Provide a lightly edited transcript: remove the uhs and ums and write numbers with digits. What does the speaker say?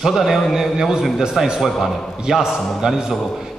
Što da ne uzmem da stavim svoj baner? Ja sam organizovao.